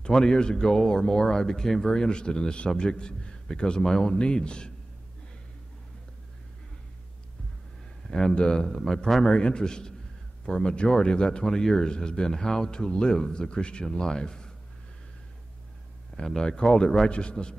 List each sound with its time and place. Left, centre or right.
0.0 s speech: centre
8.1 s speech: centre
16.2 s speech: centre